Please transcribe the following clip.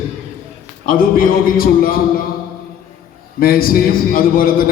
അതുപയോഗിച്ചുള്ള മേശയും അതുപോലെ തന്നെ.